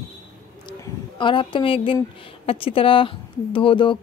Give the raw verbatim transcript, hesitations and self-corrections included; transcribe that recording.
और हफ्ते में एक दिन अच्छी तरह धो धो।